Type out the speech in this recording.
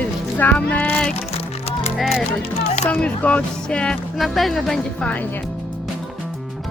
Zamek, są już goście, na pewno będzie fajnie.